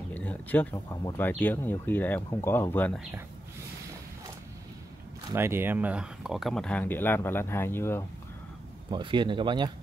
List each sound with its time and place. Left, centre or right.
0.1 s speech: centre
5.3 s speech: centre
8.9 s speech: centre